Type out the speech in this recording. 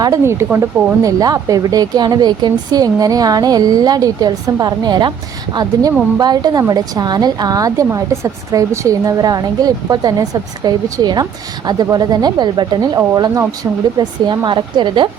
നീട്ടിക്കൊണ്ട് പോകുന്നില്ല. അപ്പോൾ എവിടെയൊക്കെയാണ് വേക്കൻസി, എങ്ങനെയാണ്, എല്ലാ ഡീറ്റെയിൽസും പറഞ്ഞുതരാം. അതിന് മുമ്പായിട്ട് നമ്മുടെ ചാനൽ ആദ്യമായിട്ട് സബ്സ്ക്രൈബ് ചെയ്യുന്നവരാണെങ്കിൽ ഇപ്പോൾ തന്നെ സബ്സ്ക്രൈബ് ചെയ്യണം. അതുപോലെ തന്നെ ബെൽ ബട്ടണിൽ ഓൾ എന്ന ഓപ്ഷൻ കൂടി പ്രസ് ചെയ്യാൻ മറക്കരുത്.